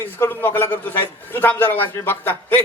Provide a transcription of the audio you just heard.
कडून मोकला करतो साहेब. तू थांब जरा, वाच, मी बघता. हे.